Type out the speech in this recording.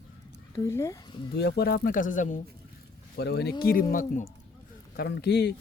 তুইলে? দুইয়া পরে আপনার কাছে যাবো, পরে ওখানে ক্রিম মাখমু। কারণ কি?